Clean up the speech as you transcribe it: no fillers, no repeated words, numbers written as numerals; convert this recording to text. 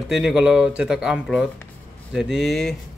Ini kalau cetak amplop, jadi.